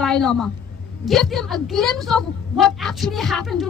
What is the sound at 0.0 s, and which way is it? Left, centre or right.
A woman's voice, centre.